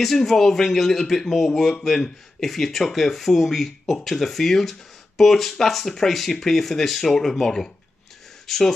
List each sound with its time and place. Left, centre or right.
0.0 s speech: centre